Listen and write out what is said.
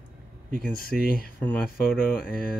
You can see from my photo and